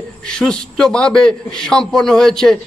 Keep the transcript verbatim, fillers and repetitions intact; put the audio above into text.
সুষ্ঠুভাবে সম্পন্ন হয়েছে।